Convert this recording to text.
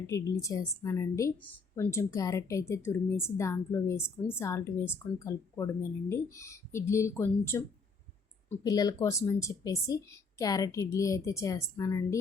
ఇడ్లీ చేస్తున్నానండి. కొంచెం క్యారెట్ అయితే తురిమేసి దాంట్లో వేసుకొని సాల్ట్ వేసుకొని కలుపుకోవడమేనండి. ఇడ్లీలు కొంచెం పిల్లల కోసం అని చెప్పేసి క్యారెట్ ఇడ్లీ అయితే చేస్తున్నానండి.